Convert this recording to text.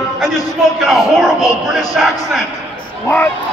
And you spoke in a horrible British accent. What?